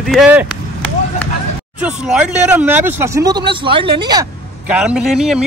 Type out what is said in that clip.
दिए। जो स्लाइड ले रहा मैं भी स्लाइड। सिम्बू तुमने स्लाइड लेनी है? कैरम में लेनी है।